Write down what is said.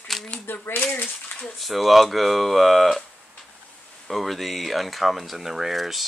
Read the rares. So I'll go over the uncommons and the rares.